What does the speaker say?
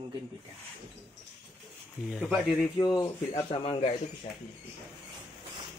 Mungkin beda. Iya. Coba di review build up sama enggak itu bisa di.